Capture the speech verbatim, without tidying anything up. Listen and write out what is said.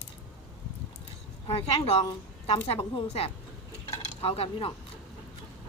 หอยแครงดองตำใส่บักฮุงแซ่บ เข้ากันพี่น้อง